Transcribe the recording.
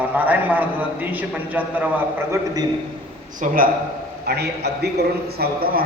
नारायण महाराजांचा 375वा प्रगट दिन सोहळा आणि अगदी करून सावता.